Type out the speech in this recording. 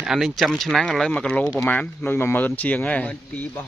អានេះចាំឆ្នាំងឥឡូវ1គីឡូប្រហែលនុយ10000ជាងហើយ 12000បោះ។